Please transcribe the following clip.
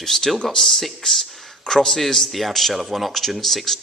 We've still got 6 crosses the outer shell of one oxygen, 6